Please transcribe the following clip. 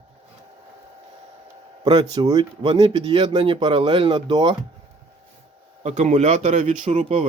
Працюють. Вони під'єднані паралельно до акумулятора від шуруповерта.